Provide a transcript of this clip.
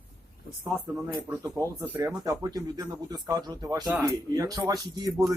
Скласти на неї протокол, затримати, а потім людина буде оскаржувати ваші дії. І якщо ваші дії були